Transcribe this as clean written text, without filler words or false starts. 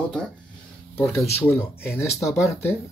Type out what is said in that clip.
Otra, porque el suelo en esta parte